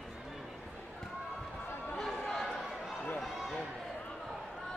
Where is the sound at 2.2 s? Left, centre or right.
Centre.